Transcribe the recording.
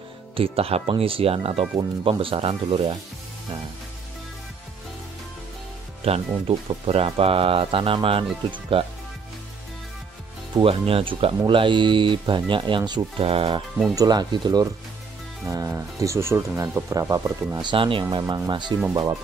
di tahap pengisian ataupun pembesaran dulur ya. Nah, dan untuk beberapa tanaman itu juga buahnya juga mulai banyak yang sudah muncul lagi dulur. Nah, disusul dengan beberapa pertunasan yang memang masih membawa.